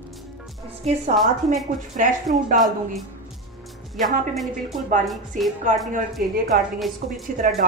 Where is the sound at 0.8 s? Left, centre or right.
Right.